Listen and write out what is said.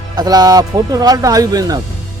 అసలు ఆ పొట్టు రావడం ఆగిపోయింది నాకు.